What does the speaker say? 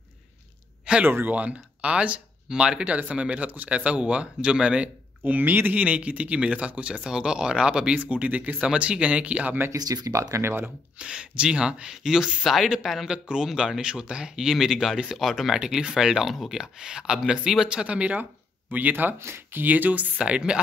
Hello everyone, आज market जाते समय मेरे साथ कुछ ऐसा हुआ जो मैंने उम्मीद ही नहीं की थी कि मेरे साथ कुछ ऐसा होगा। और आप अभी स्कूटी देख के समझ ही गए हैं कि अब मैं किस चीज़ की बात करने वाला हूँ। जी हाँ, ये जो साइड पैनल का क्रोम गार्निश होता है ये मेरी गाड़ी से automatically fail down हो गया। अब नसीब अच्छा था मेरा, वो ये था कि ये जो साइड में